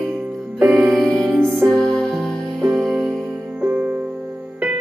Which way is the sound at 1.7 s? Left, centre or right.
Centre.